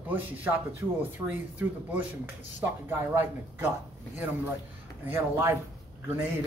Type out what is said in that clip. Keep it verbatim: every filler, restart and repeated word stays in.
Bush. He shot the two oh three through the bush and stuck a guy right in the gut and hit him right, and he had a live grenade.